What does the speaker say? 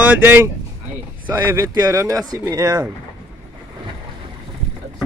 Hein? Isso aí, veterano é assim mesmo.